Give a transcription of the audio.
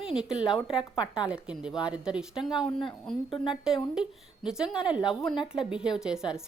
Nikhil love track పట్టాలెక్కింది. వారిద్దరు ఇష్టంగా ఉంటున్నట్టే ఉండి నిజంగానే లవ్ ఉన్నట్లే బిహేవ్ చేశారు.